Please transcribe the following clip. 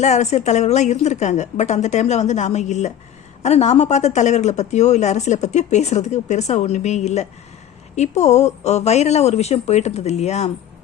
அரசியல் தலைவர்களாக இருந்திருக்காங்க. பட் அந்த டைமில் வந்து நாம் இல்லை. ஆனால் நாம் பார்த்த தலைவர்களை பற்றியோ இல்லை அரசியலை பற்றியோ பேசுகிறதுக்கு பெருசாக ஒன்றுமே இல்லை. இப்போது வைரலாக ஒரு விஷயம் போயிட்டு இருந்தது இல்லையா?